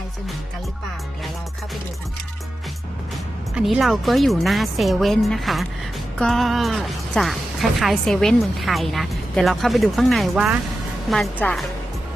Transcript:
จะเหมือนกันหรือเปล่า เดี๋ยวเราเข้าไปดูกันค่ะ อันนี้เราก็อยู่หน้าเซเว่นนะคะ ก็ จะคล้ายๆเซเว่นเมืองไทยนะ เดี๋ยวเราเข้าไปดูข้างในว่ามันจะ